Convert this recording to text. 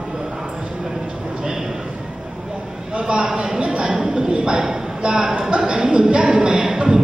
要打开生命的呈现。 Và Ngài nhắc lại đúng như vậy là tất cả những người cha người mẹ trong.